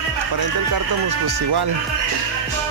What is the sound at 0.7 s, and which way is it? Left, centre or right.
Speech, right.